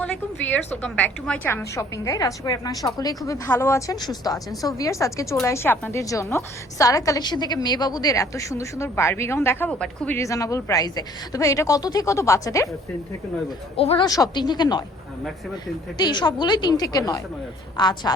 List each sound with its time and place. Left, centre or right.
0.0 s speech: centre
13.7 s speech: left
16.0 s speech: centre